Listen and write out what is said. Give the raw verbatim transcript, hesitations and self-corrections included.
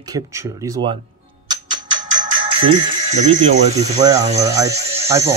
Capture this one. See, the video will display on the iPhone.